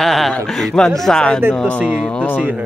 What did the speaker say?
Manzano. Excited to see her.